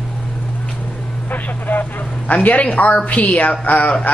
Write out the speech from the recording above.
I'm getting RP out.